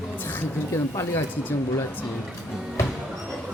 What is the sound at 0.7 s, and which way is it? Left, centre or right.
Speech, left.